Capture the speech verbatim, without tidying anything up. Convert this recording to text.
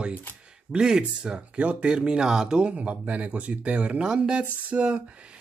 Blitz che ho terminato, va bene così, Theo Hernandez.